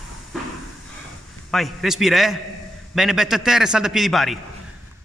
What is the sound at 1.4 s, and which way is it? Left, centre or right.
A man's voice, centre.